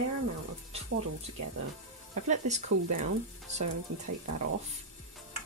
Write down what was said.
Fair amount of twaddle together. I've let this cool down so I can take that off.